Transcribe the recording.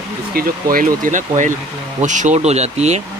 इसकी जो कॉइल होती है ना, कॉइल वो शॉर्ट हो जाती है।